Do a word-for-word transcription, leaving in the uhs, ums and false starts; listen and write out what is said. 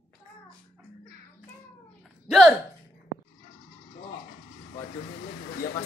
Dur. Waduh, dia pas.